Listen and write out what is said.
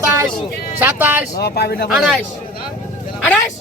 27, 27, 28, 28।